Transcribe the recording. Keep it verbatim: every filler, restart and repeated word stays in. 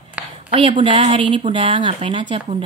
Oh ya Bunda, hari ini Bunda ngapain aja Bunda?